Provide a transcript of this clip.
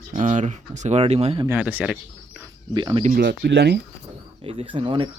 আর আজকে কড়া ডিম হয়, আমি জানাইতেছি আরেক, আমি ডিমগুলো তুললানি। এই দেখছেন অনেক।